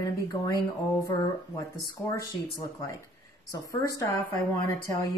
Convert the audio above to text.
Going to be going over what the score sheets look like. So first off, I want to tell you